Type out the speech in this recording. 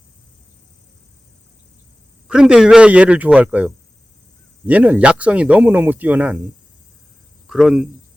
그런데 왜 얘를 좋아할까요? 얘는 약성이 너무너무 뛰어난 그런